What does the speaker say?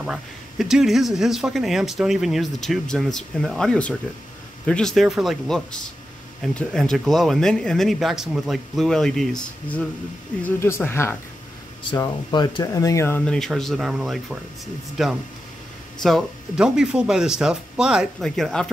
Dude, his fucking amps don't even use the tubes in the audio circuit. They're just there for like looks and to glow. And then he backs them with like blue LEDs. He's just a hack. So, but and then, you know, and then he charges an arm and a leg for it. It's dumb. So don't be fooled by this stuff. But like, you know, after